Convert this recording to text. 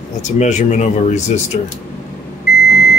That's a measurement of a resistor.